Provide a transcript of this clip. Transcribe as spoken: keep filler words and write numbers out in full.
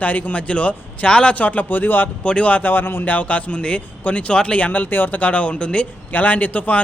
తారీఖు మధ్యలో చాలా చోట్ల పొడి పొడి వాతావరణం ఉండే అవకాశం ఉంది. కొన్ని చోట్ల ఎండల తీవ్రత కూడా ఉంటుంది. ఎలాంటి తుఫాను.